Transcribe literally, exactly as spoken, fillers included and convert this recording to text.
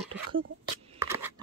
또 크고.